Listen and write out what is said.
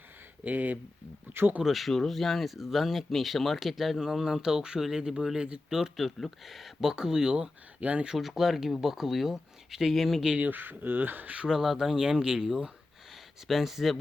Çok uğraşıyoruz. Yani zannetmeyin işte marketlerden alınan tavuk şöyleydi böyleydi. Dört dörtlük bakılıyor. Yani çocuklar gibi bakılıyor. İşte yemi geliyor. Şuralardan yem geliyor. Ben size